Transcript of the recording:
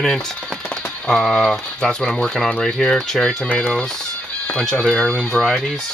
That's what I'm working on right here. Cherry tomatoes, a bunch of other heirloom varieties.